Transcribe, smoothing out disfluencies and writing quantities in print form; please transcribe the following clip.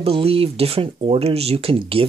Believe different orders you can give.